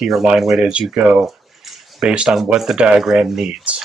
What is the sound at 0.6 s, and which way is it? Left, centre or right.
Speech, right.